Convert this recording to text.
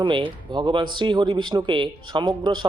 ভগবান শ্রী হরি বিষ্ণুকে সমগ্র।